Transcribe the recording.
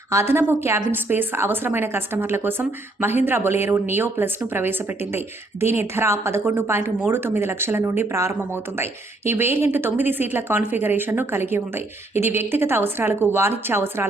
అదనపు cabin space అవసరమైన కస్టమర్ల కోసం మహీంద్రా బొలేరో నియో ప్లస్ ను ప్రవేశపెట్టింది. దీని ధర 11.39 లక్షల నుండి ప్రారంభమవుతుంది. ఈ వేరియంట్ 9 సీట్ల కాన్ఫిగరేషన్ను కలిగి ఉంది. ఇది వ్యక్తిగత అవసరాలకు, వాణిజ్య అవసరాలకు.